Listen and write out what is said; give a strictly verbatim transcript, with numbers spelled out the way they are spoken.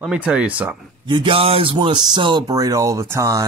Let me tell you something. You guys want to celebrate all the time.